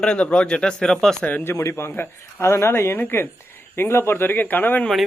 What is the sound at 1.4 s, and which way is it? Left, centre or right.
A man's voice, left.